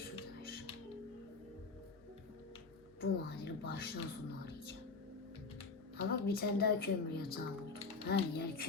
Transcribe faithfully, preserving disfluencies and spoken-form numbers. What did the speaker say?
Şuradan aşağı. Bu madeni baştan sona arayacağım. Ha bak, bir tane daha kömür yatağı buldum. Her yer kömür.